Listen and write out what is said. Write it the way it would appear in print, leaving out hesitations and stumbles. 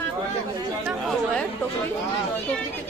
कितना का हुआ है टोकरी? टोकरी।